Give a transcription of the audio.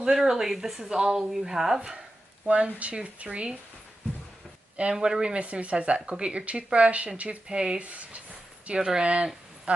Literally, this is all you have. 1, 2, 3. And what are we missing besides that? Go get your toothbrush and toothpaste, deodorant,